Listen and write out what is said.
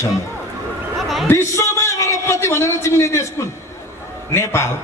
विश्वमै अरबपति भनेर चिन्ने देश कुन? नेपाल।